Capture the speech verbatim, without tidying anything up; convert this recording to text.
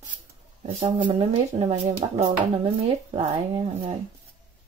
Rồi xong rồi mình mới mix, rồi mà bắt đầu lên mình mới mix lại nha mọi người.